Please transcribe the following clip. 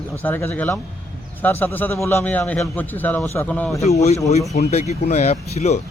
স্যারের কাছে গেলাম, স্যার সাথে সাথে বললো আমি হেল্প করছি। স্যার অবশ্য এখনও ওই ফোনটায় কি কোনো অ্যাপ ছিল?